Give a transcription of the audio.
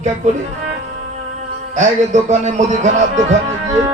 করে এক দোকানে, মুদিখানার দোকানে গিয়ে।